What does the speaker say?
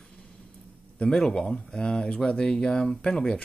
The middle one is where the pin will be